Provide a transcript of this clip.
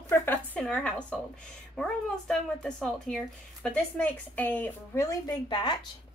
For us in our household. We're almost done with the salt here, but this makes a really big batch.